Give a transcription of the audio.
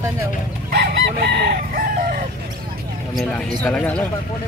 Niya, oh. Kulay blue. May lahi talaga, no? Kulay.